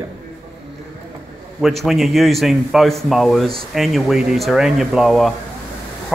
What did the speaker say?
Which when you're using both mowers and your weed eater and your blower,